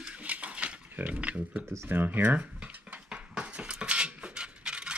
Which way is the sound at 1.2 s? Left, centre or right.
Right.